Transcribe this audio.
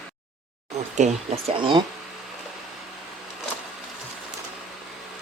Okey, dah siap ni eh.